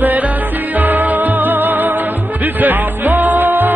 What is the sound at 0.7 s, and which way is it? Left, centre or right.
Music, right.